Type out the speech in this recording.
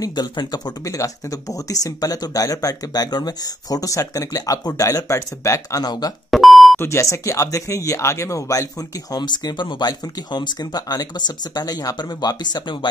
Girlfriend का photo भी लगा सकते हैं। तो बहुत ही सिंपल है। तो डायलर पैड के बैकग्राउंड में फोटो सेट करने के लिए आपको डायलर पैड से बैक आना होगा। तो जैसा कि आप देख रहे हैं ये आ गया मैं मोबाइल फोन की होम स्क्रीन पर। मोबाइल फोन की होम स्क्रीन पर आने के बाद सबसे पहले यहाँ पर मैं वापस से अपने मोबाइल